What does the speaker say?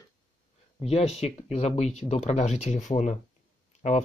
в ящик и забыть до продажи телефона. А во